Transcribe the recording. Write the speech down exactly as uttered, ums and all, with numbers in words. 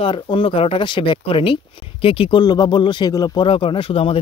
আর অন্য কারো টাকা সে ব্যাক করেনি। কে কী করলো বা বললো সেগুলো পরোয়া করে না, শুধু আমাদের।